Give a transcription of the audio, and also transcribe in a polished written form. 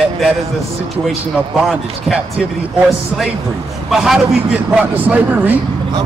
That is a situation of bondage, captivity, or slavery. But how do we get brought to slavery? Read.